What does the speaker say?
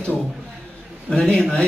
Då. Men den ena